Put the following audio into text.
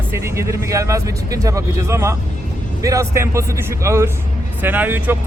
Seri gelir mi gelmez mi çıkınca bakacağız ama biraz temposu düşük, ağır. Senaryoyu çok